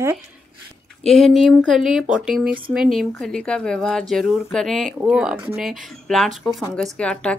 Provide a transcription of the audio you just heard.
यह है नीम खली। पॉटिंग मिक्स में नीम खली का व्यवहार ज़रूर करें, वो अपने प्लांट्स को फंगस के अटैक।